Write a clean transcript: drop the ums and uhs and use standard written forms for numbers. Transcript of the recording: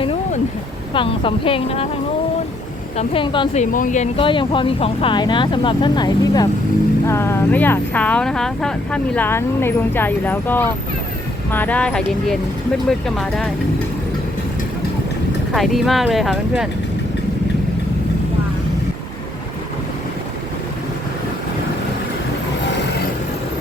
นู่นฝั่งสำเพ็งนะคะทางนู้นสำเพ็งตอน4 โมงเย็นก็ยังพอมีของขายนะสำหรับท่านไหนที่แบบ ไม่อยากเช้านะคะ ถ้ามีร้านในดวงใจอยู่แล้วก็ มาได้ค่ะเย็นๆมืดๆก็มาได้ ขายดีมากเลยค่ะเพื่อนๆ